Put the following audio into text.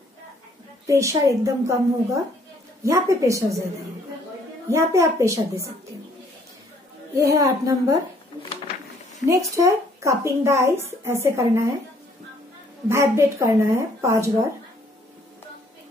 Pressure एकदम कम होगा, यहाँ पे प्रेशर ज्यादा होगा, यहाँ पे आप प्रेशर दे सकते हो। ये है 8 नंबर। नेक्स्ट है cupping the eyes, ऐसे करना है, वाइब्रेट करना है 5 बार।